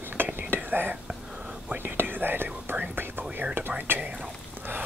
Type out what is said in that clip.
Can you do that? When you do that, it will bring people here to my channel.